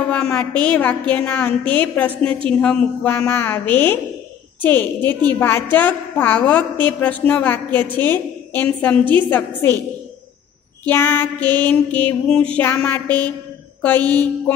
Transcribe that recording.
માટે વાક્યના અંતે પ્રશ્ન ચિહ્ન મૂકવામાં આવે છે, જેથી વાચક, ભાવક તે પ્રશ્ન વાક્ય છે એમ સમજી શકશે. ક્યાં, કેમ, કેવું, શા માટે, કઈ.